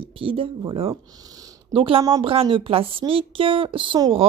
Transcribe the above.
Lipides, voilà. Donc la membrane plasmique, son rôle.